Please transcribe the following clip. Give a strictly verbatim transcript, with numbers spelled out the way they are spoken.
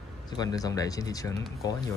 Chứ còn dòng đẩy trên thị trường cũng có nhiều.